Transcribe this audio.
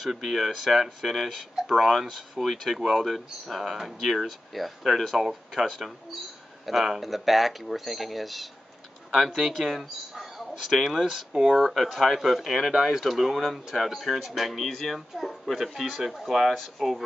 This would be a satin finish, bronze, fully TIG welded gears. Yeah. They're just all custom. And the back you were thinking is? I'm thinking stainless or a type of anodized aluminum to have the appearance of magnesium with a piece of glass over.